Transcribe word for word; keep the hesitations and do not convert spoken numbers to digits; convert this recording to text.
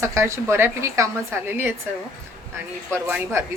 सकाळची बऱ्यापैकी कामं झालेली आहेत सर्व आणि परवा आणि भारवी.